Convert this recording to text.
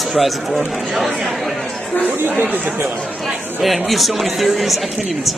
Surprising for him. Who do you think is the killer? Man, we have so many theories, I can't even tell.